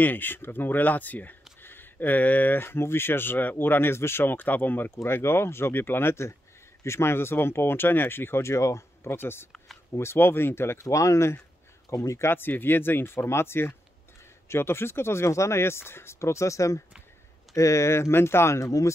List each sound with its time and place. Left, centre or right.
0.0 s speech: left
10.9 s speech: left